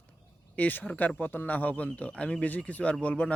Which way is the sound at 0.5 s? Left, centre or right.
Left.